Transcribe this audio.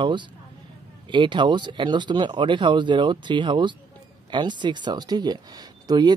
House, 8 house and दोस्तों मैं और एक हाउस दे रहा हूँ 3 house and 6 house, ठीक है। तो ये।